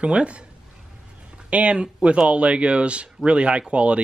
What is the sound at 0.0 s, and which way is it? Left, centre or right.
Speech, right.